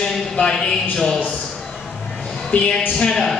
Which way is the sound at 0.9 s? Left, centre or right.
Centre.